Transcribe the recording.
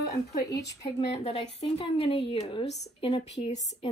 And put each pigment that I think I'm going to use in a piece in